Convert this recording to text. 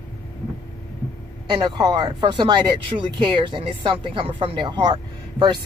And a card from somebody that truly cares, and it's something coming from their heart versus